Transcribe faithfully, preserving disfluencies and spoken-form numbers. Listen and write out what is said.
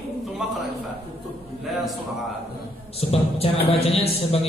ثم اقرأ الفاء، لا سرعة. Seperti cara bacanya sebagai.